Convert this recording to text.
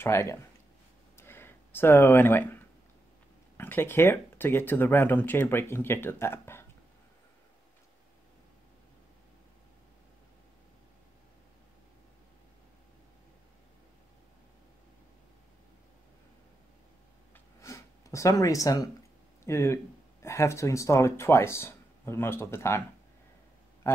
Try again. So anyway, click here to get to the Random Jailbreak Injected app. For some reason, you have to install it twice most of the time.